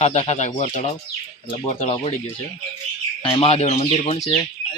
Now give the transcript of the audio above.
ખાતા ખાતા બોર તળાવ, એટલે બોર તળાવ પડી ગયું છે. અહીં મહાદેવનું મંદિર પણ છે.